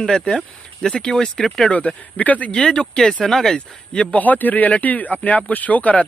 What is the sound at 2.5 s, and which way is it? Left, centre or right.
Speech, left.